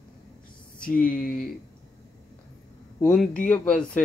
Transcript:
Si un día va a ser.